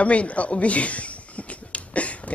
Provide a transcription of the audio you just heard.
I mean,